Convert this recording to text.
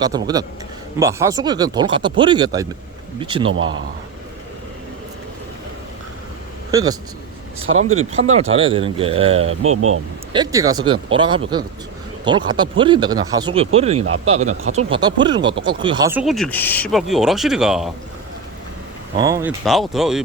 같으면 그냥 막 하수구에 그냥 돈을 갖다 버리겠다, 이 미친놈아. 그러니까 사람들이 판단을 잘해야 되는 게 뭐 액계 가서 그냥 오락하면 그냥 돈을 갖다 버린다. 그냥 하수구에 버리는 게 낫다. 그냥 가좀 갖다 버리는 거 똑같. 그게 하수구지. 씨발, 그게 오락실이가. 나하고 들어.